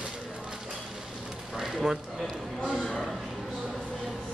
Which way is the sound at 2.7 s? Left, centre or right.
Centre.